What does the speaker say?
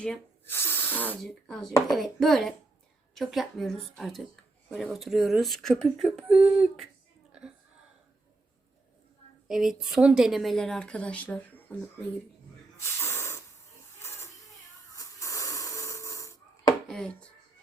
Azıcık azıcık. Evet, böyle. Çok yapmıyoruz artık. Böyle batırıyoruz. Köpük köpük. Evet, son denemeler arkadaşlar. Anlatma gibi. Evet.